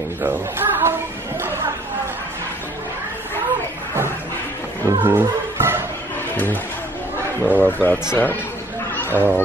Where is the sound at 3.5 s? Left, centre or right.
Right.